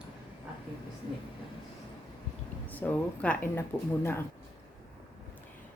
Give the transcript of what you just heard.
Aking pisngi, guys. So, kain na po muna ako.